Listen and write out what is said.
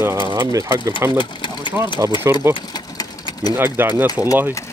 عمي الحاج محمد أبو شوربة، من اجدع الناس والله.